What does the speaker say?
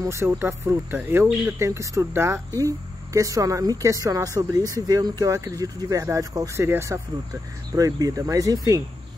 Ser outra fruta. Eu ainda tenho que estudar e me questionar sobre isso e ver no que eu acredito de verdade qual seria essa fruta proibida. Mas enfim.